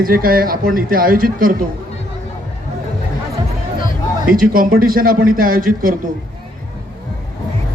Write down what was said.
जे काय आपण इथे आयोजित करतो, ही जी कॉम्पिटिशन आपण इथे आयोजित करतो.